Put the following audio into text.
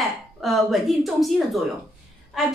稳定重心的作用。哎。